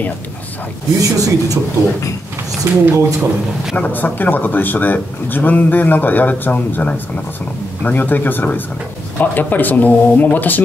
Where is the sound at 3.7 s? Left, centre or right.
Left.